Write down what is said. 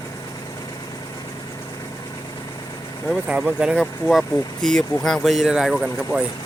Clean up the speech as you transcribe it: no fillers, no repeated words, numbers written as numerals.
แล้วมาถามเบิ่งกันนะครับว่าปลูกทีกับปลูกห่างไปได้หลายกว่ากันครับอ้อย